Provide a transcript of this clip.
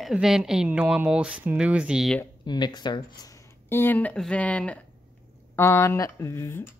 Than a normal smoothie mixer. And then on